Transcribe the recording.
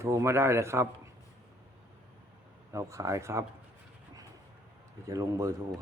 โทรมาได้เลยครับ เราขายครับ เดี๋ยวจะลงเบอร์โทร